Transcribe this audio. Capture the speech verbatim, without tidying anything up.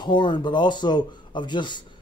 Horn, but also of just